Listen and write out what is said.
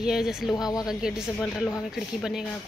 ये जैसे लोहा वोहा का गेट जैसे बन रहा है, लोहा का खिड़की बनेगा।